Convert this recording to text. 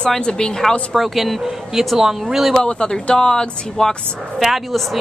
Signs of being housebroken. He gets along really well with other dogs. He walks fabulously.